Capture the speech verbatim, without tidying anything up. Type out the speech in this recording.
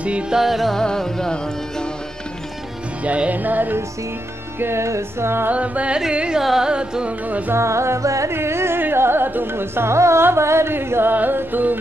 सीता राम राम राम। जय नरसी के सावरिया तुम सावरिया तुम सावरिया तुम।